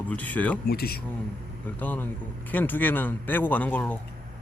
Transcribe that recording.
물티슈예요? 물티슈. 일단은 이거 캔 두 개는 빼고 가는 걸로.